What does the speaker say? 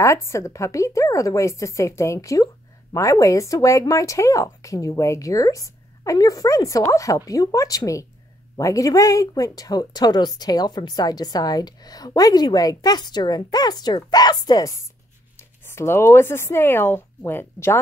Said the puppy, there are other ways to say thank you. My way is to wag my tail. Can you wag yours? I'm your friend, so I'll help you. Watch me. Waggity wag went Toto's tail from side to side. Waggity wag, faster and faster, fastest. Slow as a snail went John.